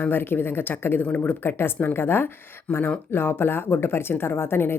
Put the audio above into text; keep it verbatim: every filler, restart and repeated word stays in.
వారికి ఈ విధంగా చక్కగా ఇదిగోండి ముడుపు కట్టేస్తున్నాను కదా. మనం లోపల గుడ్డ పరిచిన తర్వాత నేనైతే.